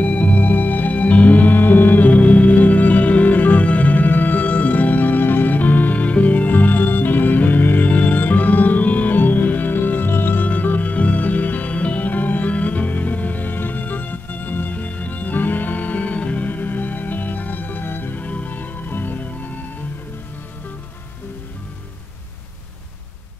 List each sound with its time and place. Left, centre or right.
0.0 s music: left
18.2 s music: left